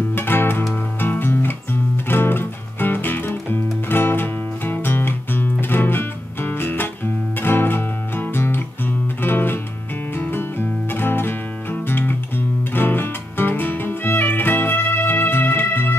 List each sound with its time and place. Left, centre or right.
0.1 s music: left